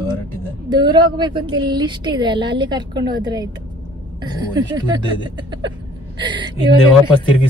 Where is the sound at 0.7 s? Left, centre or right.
Centre.